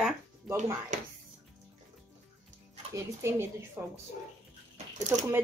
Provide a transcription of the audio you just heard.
Logo mais. Eles têm medo de fogos. Eu tô com medo.